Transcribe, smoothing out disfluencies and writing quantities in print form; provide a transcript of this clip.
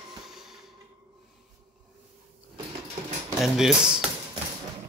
And this.